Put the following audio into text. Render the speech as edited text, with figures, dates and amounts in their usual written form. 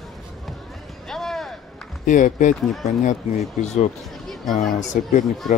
И опять непонятный эпизод. Соперник.